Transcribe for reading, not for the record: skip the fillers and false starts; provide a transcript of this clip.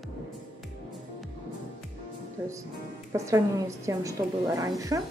То есть по сравнению с тем, что было раньше.